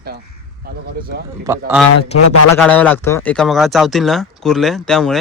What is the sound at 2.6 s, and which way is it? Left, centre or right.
Speech, centre.